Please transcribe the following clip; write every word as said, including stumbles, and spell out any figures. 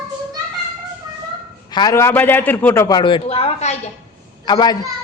હારું, આ બાજુ આવતી ફોટો પાડો એટલે. આવા કાઈ ગયા. આ બાજુ.